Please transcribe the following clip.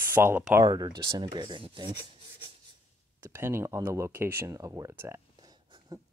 Fall apart or disintegrate or anything, depending on the location of where it's at.